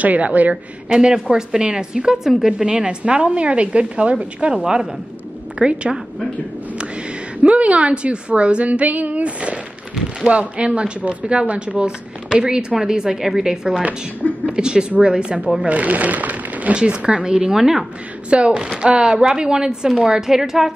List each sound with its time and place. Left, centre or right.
0.0 s speech: right
0.8 s speech: centre
7.4 s speech: right
16.7 s speech: centre
18.3 s speech: centre